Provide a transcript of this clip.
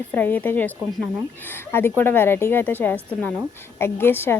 Fry అయితే చేసుకుంటున్నాను. అది కూడా వెరైటీగా అయితే చేస్తున్నాను. ఎగ్ వేసి.